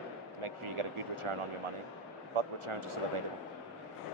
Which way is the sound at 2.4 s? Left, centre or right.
Right.